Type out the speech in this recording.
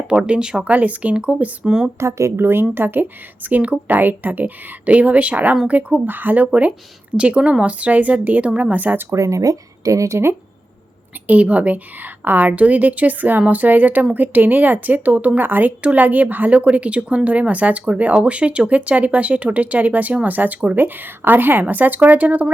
পরদিন সকালে স্কিন খুব স্মুথ থাকে, গ্লোয়িং থাকে, স্কিন খুব টাইট থাকে। তো এইভাবে সারা মুখে খুব ভালো করে যে কোনো ময়শ্চারাইজার দিয়ে তোমরা মাসাজ করে নেবে টেনে টেনে এইভাবে। আর যদি দেখছো ময়শ্চারাইজারটা মুখে টেনে যাচ্ছে, তো তোমরা আরেকটু লাগিয়ে ভালো করে কিছুক্ষণ ধরে মাসাজ করবে। অবশ্যই চোখের চারিপাশে, ঠোঁটের চারিপাশেও মাসাজ করবে। আর হ্যাঁ, মাসাজ করার জন্য তোমরা